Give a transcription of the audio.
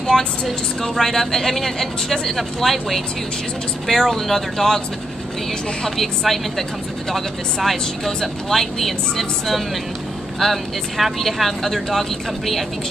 Wants to just go right up. I mean, and she does it in a polite way, too. She doesn't just barrel into other dogs with the usual puppy excitement that comes with a dog of this size. She goes up politely and sniffs them and is happy to have other doggy company. I think.